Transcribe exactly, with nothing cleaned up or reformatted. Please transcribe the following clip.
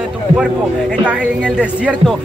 De tu cuerpo, estás en el desierto.